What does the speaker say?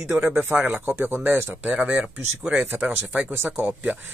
Dovrebbe fare la coppia con Destro per avere più sicurezza, però se fai questa coppia